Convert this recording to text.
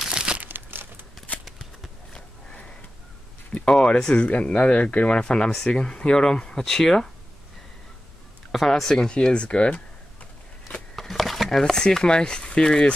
Oh, this is another good one if I'm not mistaken. Lyoto Machida. If I'm not mistaken, he is good. And let's see if my theory is